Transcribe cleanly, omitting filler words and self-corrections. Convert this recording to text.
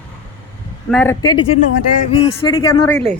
നിരത്തി അടിച്ചിട്ടുണ്ട്, മറ്റേ വീശി അടിക്കാന്ന് പറയില്ലേ.